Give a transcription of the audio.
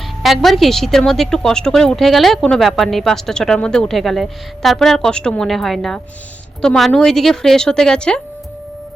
একবার কি শীতের মধ্যে একটু কষ্ট করে উঠে গেলে কোনো ব্যাপার নেই, 5টা 6টার মধ্যে উঠে গেলে তারপরে আর কষ্ট মনে হয় না। তো মানু ওইদিকে ফ্রেশ হতে গেছে।